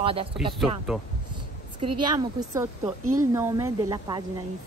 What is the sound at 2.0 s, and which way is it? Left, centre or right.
Speech, centre.